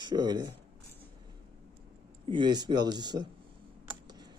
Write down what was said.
Şöyle USB alıcısı.